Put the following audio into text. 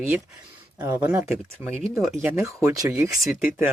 Привіт. Вона дивиться мої відео, і я не хочу їх світити.